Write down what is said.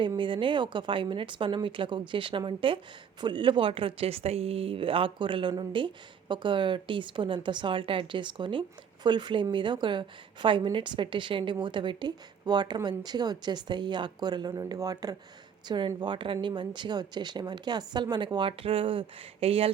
మీదనే ఒక 5 మినిట్స్ మనం ఇట్లా కుక్ చేసినామంటే ఫుల్ వాటర్ వచ్చేస్తాయి ఈ ఆకుకూరలో నుండి. ఒక టీ స్పూన్ అంత సాల్ట్ యాడ్ చేసుకొని ఫుల్ ఫ్లేమ్ మీద ఒక 5 మినిట్స్ పెట్టేసేయండి మూత పెట్టి. వాటర్ మంచిగా వచ్చేస్తాయి ఈ ఆకుకూరలో నుండి. వాటర్ చూడండి, వాటర్ అన్నీ మంచిగా వచ్చేసినాయి మనకి. అస్సలు మనకి వాటర్ వేయాల్సిన.